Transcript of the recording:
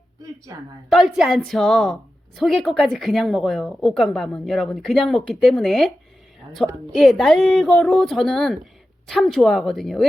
뜰지 않아요. 떨지 않죠. 속에 것까지 그냥 먹어요. 옥광밤은 여러분 그냥 먹기 때문에 예, 날거로 저는 참 좋아하거든요. 왜?